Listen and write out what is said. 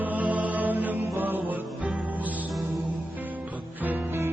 Ng bawat puso, pagkat.